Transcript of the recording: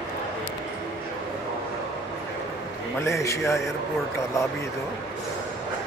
Malaysia airport lobby ಇದು.